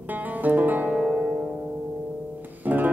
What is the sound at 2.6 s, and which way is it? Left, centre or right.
Music, right.